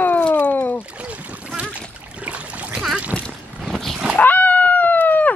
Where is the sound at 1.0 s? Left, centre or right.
Centre.